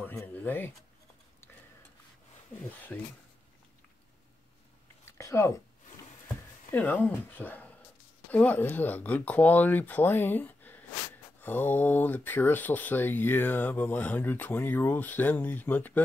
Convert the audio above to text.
Here today. Let's see. So, you know, this is a good quality plane. Oh, the purists will say, yeah, but my 120-year-old Stanley's much better.